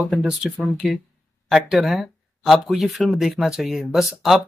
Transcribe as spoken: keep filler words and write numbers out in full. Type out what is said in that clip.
Industry film के actor हैं। आपको ये फिल्म देखना चाहिए। बस आप।